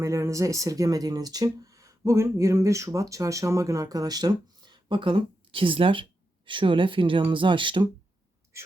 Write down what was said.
Esirgemediğiniz için. Bugün 21 Şubat Çarşamba günü arkadaşlarım. Bakalım ikizler, şöyle fincanınızı açtım.